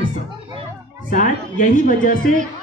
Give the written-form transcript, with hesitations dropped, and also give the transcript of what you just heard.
शायद यही वजह से।